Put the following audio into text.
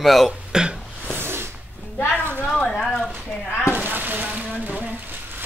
Melt. I don't know and I don't care. I will not put on your underwear.